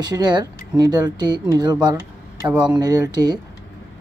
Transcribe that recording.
মেশিনের নিডল বার এবং নিডলটি।